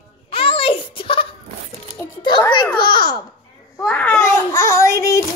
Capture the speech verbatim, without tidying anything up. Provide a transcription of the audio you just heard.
Ellie, stop! It's Don't bring Bob. Why? Ellie needs.